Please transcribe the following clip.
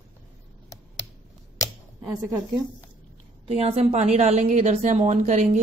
ऐसे करके। तो यहाँ से हम पानी डालेंगे, इधर से हम ऑन करेंगे।